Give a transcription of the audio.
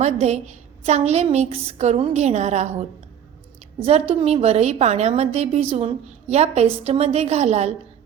मध्ये चांगले मिक्स करून घेणार आहोत. जर तुम्ही वरई पाण्यामध्ये भिजवून या पेस्टमध्ये घालाल.